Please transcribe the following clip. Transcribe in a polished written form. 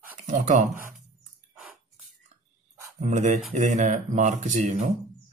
നോക്കാം. നമ്മളിത് ഇതിങ്ങനെ മാർക്ക് ചെയ്യുന്നു.